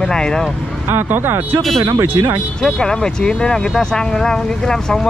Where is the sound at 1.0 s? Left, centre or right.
Right.